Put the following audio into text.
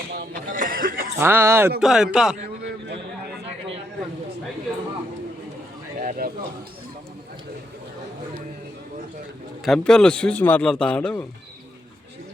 ఎత్తా ఎత్తా. కంప్యూటర్లో చూసి మాట్లాడుతున్నాడు.